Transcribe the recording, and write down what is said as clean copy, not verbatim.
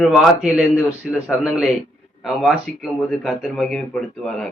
வார்த்தையிலிருந்து ஒரு சில சரணங்களை நாம் வாசிக்கும் போது கர்த்தர் மகிமைப்படுத்துவாராக.